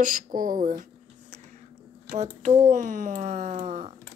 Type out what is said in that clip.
Школы. Потом.